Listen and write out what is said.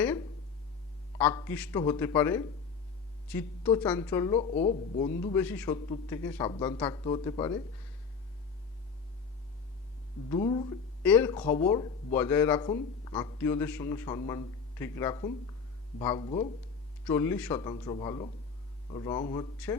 আকৃষ্ট হতে পারে। চিত্ত চাঞ্চল্য ও বন্ধু বেশি শত্রুর থেকে সাবধান থাকতে হতে পারে। দূর এর খবর বজায় রাখুন, আত্মীয়দের সঙ্গে সম্মান ঠিক রাখুন। ভাগ্য 40% ভালো। রং হচ্ছে।